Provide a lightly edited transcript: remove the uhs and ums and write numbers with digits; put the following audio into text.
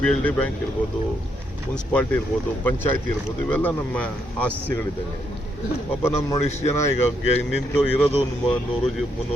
PLD bank ಇರ್ಬೋದು, municipality ಇರ್ಬೋದು, ಪಂಚಾಯತಿ ಇರ್ಬೋದು, ಇವೆಲ್ಲ ನಮ್ಮ ಆಸ್ತಿಗಳಿದ್ದಾವೆ. ಪಾಪ ನಮ್ಮ ನೋಡಿ, ಇಷ್ಟು ಜನ ಈಗ ನಿಂತು ಇರೋದು 100 300.